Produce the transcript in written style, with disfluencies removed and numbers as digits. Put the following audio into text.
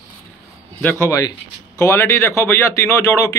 देखो भाई क्वालिटी देखो भैया तीनों जोड़ों की।